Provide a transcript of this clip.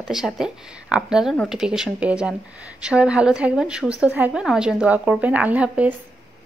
সাথে সাথে আপনারা নোটিফিকেশন পেয়ে যান। সবাই ভালো থাকবেন, সুস্থ থাকবেন, আমার জন্য দোয়া করবেন। আল্লাহ হাফেজ।